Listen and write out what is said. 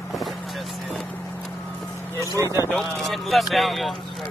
Chest seal. Yeah, don't you can't move down.